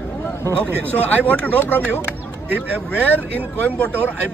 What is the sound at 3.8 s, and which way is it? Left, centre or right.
Speech, left.